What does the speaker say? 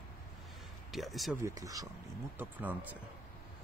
Der ist ja wirklich schon die Mutterpflanze.